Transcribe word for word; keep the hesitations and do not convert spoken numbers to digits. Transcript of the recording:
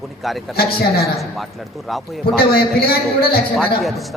కార్యకర్తలను లక్షన్నర. ఉద్దేశించి మాట్లాడుతూ రాబోయే పుట్టబోయే పిల్లగానికి కూడా లక్షన్నర. పార్టీ అధిష్టానం.